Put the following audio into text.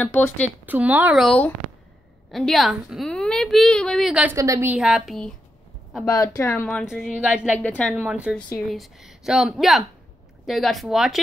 Post it tomorrow. And yeah, maybe you guys gonna be happy about Terra Monsters. You guys like the Terra Monsters series. So yeah, thank you guys for watching.